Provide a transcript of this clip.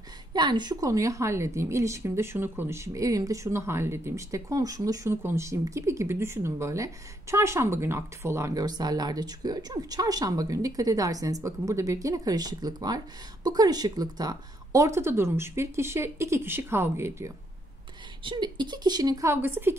Yani şu konuyu halledeyim, ilişkimde şunu konuşayım, evimde şunu halledeyim, işte komşumla şunu konuşayım gibi gibi düşünün böyle. Çarşamba günü aktif olan görsellerde çıkıyor. Çünkü çarşamba günü dikkat ederseniz bakın burada bir yine karışıklık var. Bu karışıklıkta ortada durmuş bir kişi, iki kişi kavga ediyor. Şimdi iki kişinin kavgası fikir.